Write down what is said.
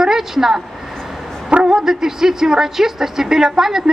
Доречно проводити всі ці урочистості біля пам'ятника.